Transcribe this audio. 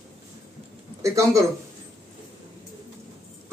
एक काम करो।